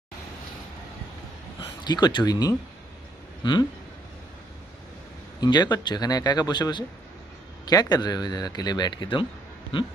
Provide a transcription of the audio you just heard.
কি করছো বিনি? এনজয় করছো এখানে একা একা বসে বসে? क्या कर रहे हो इधर अकेले बैठ के तुम?